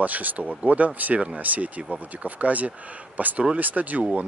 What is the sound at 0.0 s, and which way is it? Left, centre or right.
A man's voice, right.